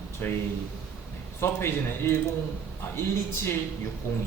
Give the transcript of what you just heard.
저희 수업 페이지는 10 아 12760.